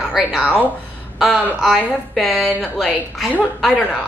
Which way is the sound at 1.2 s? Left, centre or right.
Centre.